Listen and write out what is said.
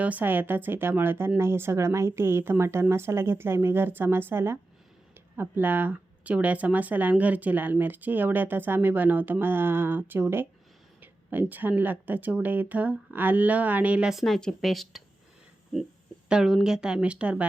व्यवसायातच आहे, त्यामुळे त्यांना हे सगळं माहिती आहे. इथं मटण मसाला घेतला आहे मी, घरचा मसाला, आपला चिवड्याचा मसाला आणि घरची लाल मिरची. एवढ्यातच आम्ही बनवतो चिवडे, पण छान लागतं चिवडे. इथं आलं आणि लसणाची पेस्ट तळून घेत आहे मिस्टर.